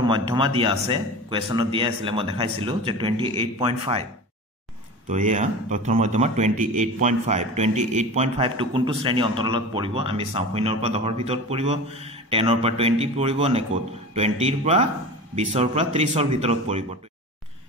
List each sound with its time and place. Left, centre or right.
0.0 s speech: centre
5.0 s speech: right